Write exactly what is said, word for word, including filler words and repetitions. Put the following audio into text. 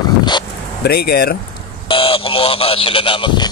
Breaker. Uh, kumuha ka, sila na mag